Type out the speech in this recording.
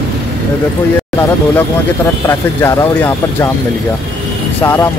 ये देखो ये सारा धौला कुआं की तरफ ट्रैफिक जा रहा है और यहाँ पर जाम मिल गया सारा।